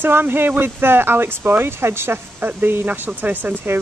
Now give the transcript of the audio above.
So I'm here with Alex Boyd, head chef at the National Tennis Centre here.